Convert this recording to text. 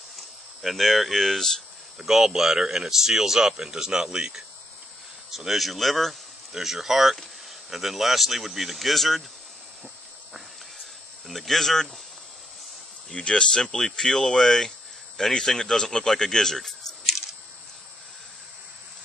And there is the gallbladder, and it seals up and does not leak. So there's your liver, there's your heart, and then lastly would be the gizzard. And the gizzard, you just simply peel away anything that doesn't look like a gizzard.